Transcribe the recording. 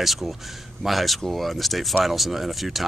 School, my high school, in the state finals and a few times.